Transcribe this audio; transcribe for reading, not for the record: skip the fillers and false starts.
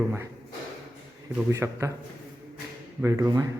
Room आहे, हे बघू शकता, बेडरूम आहे.